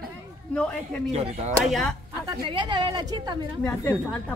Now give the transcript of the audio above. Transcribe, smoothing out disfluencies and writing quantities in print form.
No, es que mire, allá. Hasta te viene a ver la chita, mira. Me hace falta.